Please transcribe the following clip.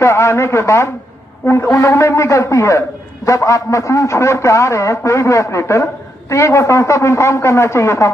आने के बाद उन लोगों में भी गलती है। जब आप मशीन छोड़ के आ रहे हैं कोई भी ऑपरेटर, तो एक बार संस्था को इन्फॉर्म करना चाहिए था।